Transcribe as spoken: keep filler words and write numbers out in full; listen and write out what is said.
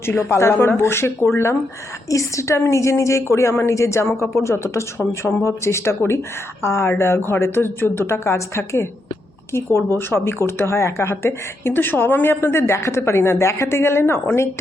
ছিল, পারলাম না, বসে করলাম। ইস্ত্রিটা আমি নিজে নিজেই করি, আমার নিজের জামা কাপড় যতটা সম্ভব চেষ্টা করি। আর ঘরে তো চোদ্দোটা কাজ থাকে, কি করব, সবই করতে হয় একা হাতে। কিন্তু সব আমি আপনাদের দেখাতে পারি না, দেখাতে গেলে না অনেকটা।